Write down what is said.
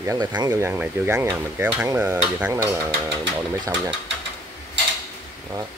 Gắn tay thắng vô nha, này chưa gắn nha, mình kéo thắng dây thắng đó là bộ này mới xong nha. Đó.